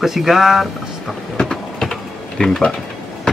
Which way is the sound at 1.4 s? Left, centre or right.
Centre.